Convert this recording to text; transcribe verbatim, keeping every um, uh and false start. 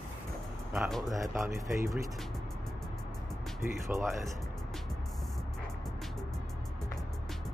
Right up there by my favourite. Beautiful that is.